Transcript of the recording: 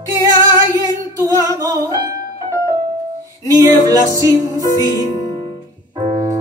Que hay en tu amor niebla sin fin.